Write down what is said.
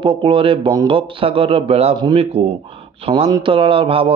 ଉପକୂଳରେ ବଙ୍ଗୋପସାଗରର ବେଳାଭୂମିକୁ ସମାନ୍ତରାଳ ଭାବରେ।